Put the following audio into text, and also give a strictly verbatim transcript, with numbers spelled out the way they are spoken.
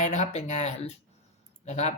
นะครับเป็นไง นะครับ